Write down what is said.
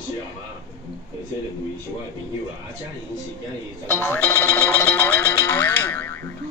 是啊，妈，这两位是我的朋友啦，啊，嘉玲是今日专。